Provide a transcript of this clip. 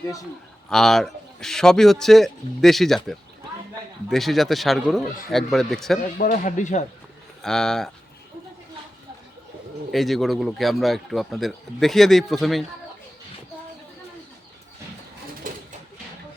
আর সবই হচ্ছে দেশি জাতের, দেশি জাতের ষাঁড় গরু। একবারে দেখছেন, একবারে হাড্ডি সার। এই যে গরুগুলোকে আমরা একটু আপনাদের দেখিয়ে দিই প্রথমেই।